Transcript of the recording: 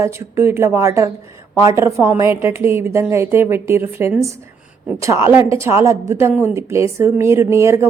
చుట్టూ ఇట్లా water form అయ్యేటట్లు ఈ విధంగా అయితే పెట్టిర్రు ఫ్రెండ్స్. చాలా అంటే చాలా అద్భుతంగా ఉంది ప్లేస్. మీరు నియర్గా.